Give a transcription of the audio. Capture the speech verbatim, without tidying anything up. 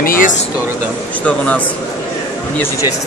Есть. Шторы, да. Штора у нас в нижней части.